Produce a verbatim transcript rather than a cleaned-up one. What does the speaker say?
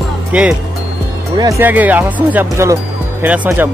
কে ঘুরে আসি আগে, আসার সময় চাপবো, চলো ফেরার সময় চাপবো।